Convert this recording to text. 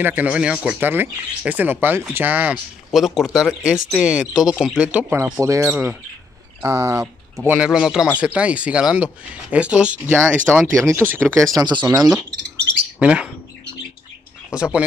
Mira que no he venido a cortarle. Este nopal ya puedo cortar este todo completo para poder ponerlo en otra maceta y siga dando. Estos ya estaban tiernitos y creo que ya están sazonando. Mira. O sea, poniendo.